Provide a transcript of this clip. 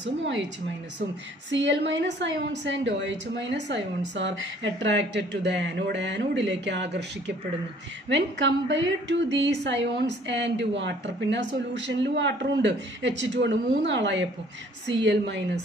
OH മൈനസും. Cl minus ions and OH minus ions are attracted to the anode. ആനോഡിലേക്ക് ആകർഷിക്കപ്പെടുന്നു. When compared to these ions and water, പിന്നെ സൊല്യൂഷനിൽ വാട്ടറുണ്ട്, H2 ഉണ്ട്, മൂന്നാളായപ്പോൾ Cl minus.